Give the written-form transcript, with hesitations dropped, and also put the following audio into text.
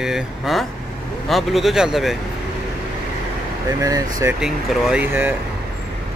हाँ हाँ, ब्लूटूथ चलता पे। भाई मैंने सेटिंग करवाई है।